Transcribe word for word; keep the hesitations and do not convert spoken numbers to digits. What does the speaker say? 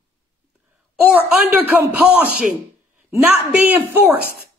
Or under compulsion, not being forced.